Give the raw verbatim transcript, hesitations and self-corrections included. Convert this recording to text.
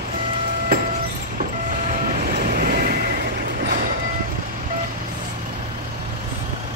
(no speech)